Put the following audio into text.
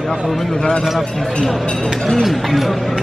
ياخذوا منه 3500.